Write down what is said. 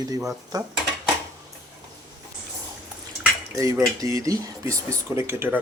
দিই ভাতটা। এইবার দিয়ে দিই পিস পিস করে কেটে রাখা।